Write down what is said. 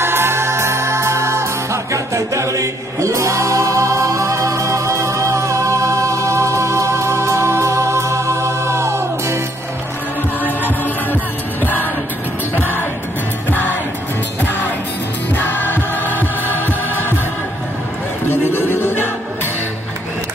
I got the devil in love.